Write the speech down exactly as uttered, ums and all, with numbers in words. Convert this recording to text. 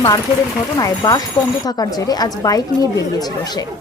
মারধরের ঘটনায় বাস বন্ধ থাকার জেরে আজ বাইক নিয়ে বেরিয়েছিল সে।